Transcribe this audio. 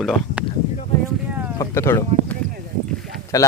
फक्त थोडं. चला.